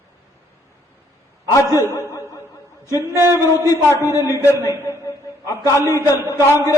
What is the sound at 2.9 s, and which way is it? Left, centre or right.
A man's voice, left.